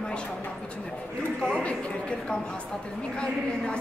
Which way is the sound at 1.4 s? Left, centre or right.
Left.